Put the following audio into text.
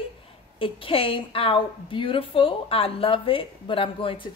It came out beautiful. I love it, but I'm going to